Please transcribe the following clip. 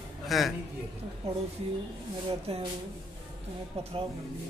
হ্যাঁ। तो पड़ोसी में रहते हैं वो, तो वो पथराव कर दिया।